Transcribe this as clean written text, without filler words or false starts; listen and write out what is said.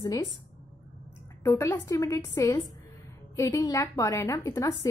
Business. Total estimated sales 18 lakh per annum इतना।